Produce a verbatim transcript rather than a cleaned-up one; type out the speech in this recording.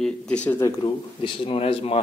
This is the groove. This is known as.